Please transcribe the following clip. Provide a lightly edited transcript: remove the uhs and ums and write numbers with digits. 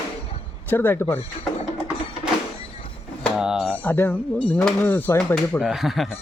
ചെറുതായിട്ട് പറയും. അദ്ദേഹം നിങ്ങളൊന്ന് സ്വയം പരിചയപ്പെടുത്തും.